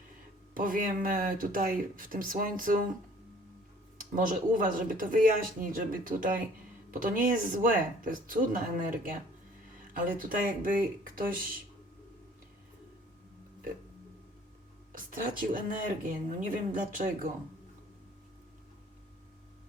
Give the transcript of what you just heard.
Powiem tutaj w tym słońcu, może u Was, żeby to wyjaśnić, żeby tutaj, bo to nie jest złe, to jest cudna energia, ale tutaj jakby ktoś stracił energię, no nie wiem dlaczego.